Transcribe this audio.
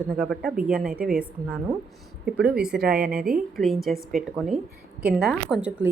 కాబట్టి ఆ బియ్యాన్ని అయితే వేసుకున్నాను. ఇప్పుడు విసిరాయి అనేది క్లీన్ చేసి పెట్టుకొని కింద కొంచెం క్లీన్.